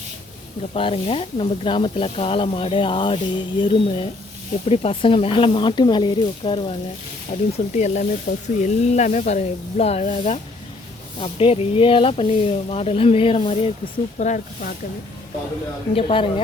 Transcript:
இங்கே பாருங்கள், நம்ம கிராமத்தில் காளை மாடு, ஆடு, எருமை எப்படி பசங்க மேலே மாட்டு மேலே ஏறி உட்காருவாங்க அப்படின்னு சொல்லிட்டு எல்லாமே பசு எல்லாமே பாருங்கள் எவ்வளோ அழகாக அப்படியே ரியலாக பண்ணி மாடெல்லாம் மேயிற மாதிரியே இருக்குது. சூப்பராக இருக்குது பார்க்கவே. இங்கே பாருங்கள்.